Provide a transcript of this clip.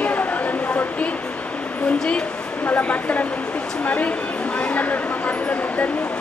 వాళ్ళని కొట్టి గుంజి మళ్ళీ బట్టలను నింపించి మరి మా ఆయనలో మా మరులను ఇద్దరిని.